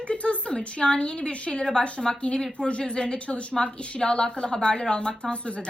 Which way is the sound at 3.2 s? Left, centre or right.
Left.